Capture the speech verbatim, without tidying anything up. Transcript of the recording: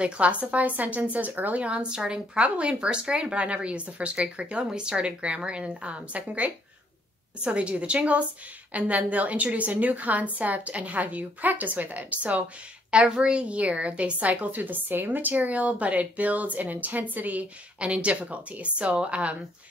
They classify sentences early on, starting probably in first grade, but I never used the first grade curriculum. We started grammar in um, second grade. So they do the jingles, and then they'll introduce a new concept and have you practice with it. So every year they cycle through the same material, but it builds in intensity and in difficulty. So um,